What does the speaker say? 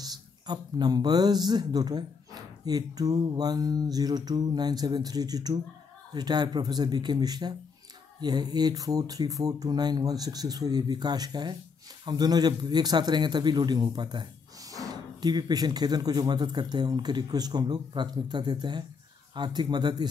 Up numbers दो है, 8210297322, retire professor BK Mishra. यह है 8434291664, ये विकास का है। हम दोनों जब एक साथ रहेंगे तभी लोडिंग हो पाता है। टीबी पेशेंट खेदन को जो मदद करते हैं उनके रिक्वेस्ट को हम लोग प्राथमिकता देते हैं। आर्थिक मदद।